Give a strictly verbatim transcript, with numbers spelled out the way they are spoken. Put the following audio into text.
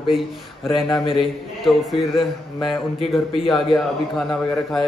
पे ही रहना मेरे, तो फिर मैं उनके घर पे ही आ गया। अभी खाना वगैरह खाया।